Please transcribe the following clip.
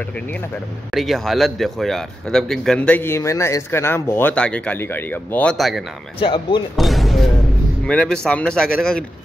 करनी है ना फिर हमने। गाड़ी की हालत देखो यार, मतलब कि गंदगी में ना इसका नाम बहुत आगे, काली गाड़ी का बहुत आगे नाम है। अच्छा अब्बू ने, मैंने अभी सामने से आके देखा कि।